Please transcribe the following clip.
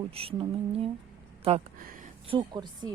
Гучно мені. Так, цукор, сіль.